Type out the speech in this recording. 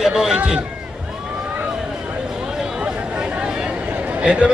Above 18. ఎంత?